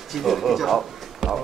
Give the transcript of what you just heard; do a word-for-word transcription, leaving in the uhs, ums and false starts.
好，好。